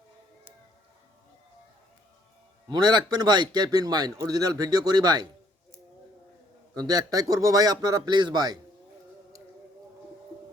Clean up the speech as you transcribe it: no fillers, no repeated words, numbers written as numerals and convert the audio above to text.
মনে রাখবেন ভাই, keep in mind, original video করি ভাই, কিন্তু একটাই করবো ভাই, আপনারা প্লিজ ভাই।